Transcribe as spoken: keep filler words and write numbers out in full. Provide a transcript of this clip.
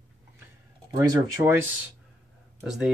Razor of choice is the